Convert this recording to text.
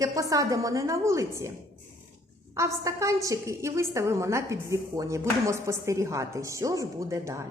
Посадимо не на вулиці, а в стаканчики і виставимо на підвіконні. Будемо спостерігати, що ж буде далі.